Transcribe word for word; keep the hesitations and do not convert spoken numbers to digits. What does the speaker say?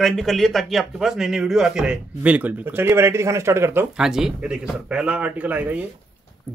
भी कर लीजिए ताकि आपके पास नई नई वीडियो आती रहे। तो बिल्कुल बिल्कुल। चलिए वैरायटी दिखाना स्टार्ट करता हूँ। हाँ जी। ये देखिए सर, पहला आर्टिकल आएगा ये।